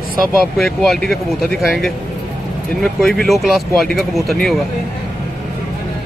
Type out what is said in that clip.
सब आपको एक क्वालिटी का कबूतर दिखाएंगे, इनमें कोई भी लो क्लास क्वालिटी का कबूतर नहीं होगा।